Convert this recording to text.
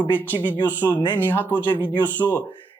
Gurbetçi videosu, ne Nihat Hoca videosu.